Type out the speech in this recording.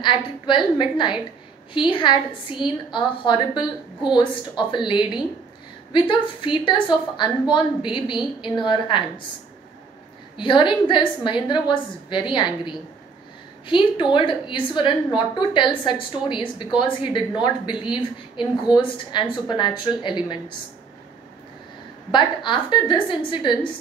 At 12 midnight, he had seen a horrible ghost of a lady with a fetus of unborn baby in her hands. Hearing this, Mahendra was very angry. He told Iswaran not to tell such stories because he did not believe in ghosts and supernatural elements. But after this incident,